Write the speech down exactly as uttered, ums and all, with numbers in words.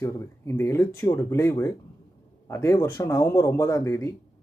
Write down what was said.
வருது. இந்த எழுச்சியோட விளைவு அதே வருஷம் நவம்பர் ஒன்பதாம் தேதி.